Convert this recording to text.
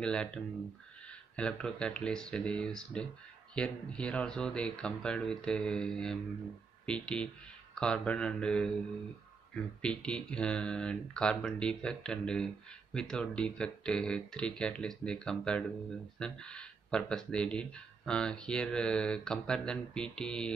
Atom electrocatalyst they used. Here also they compared with PT carbon and PT carbon defect and without defect, three catalysts they compared purpose they did. Here compare then PT.